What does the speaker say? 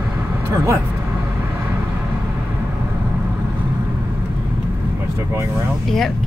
Turn left. Am I still going around? Yep.